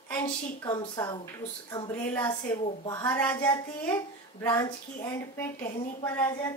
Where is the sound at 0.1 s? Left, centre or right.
Centre.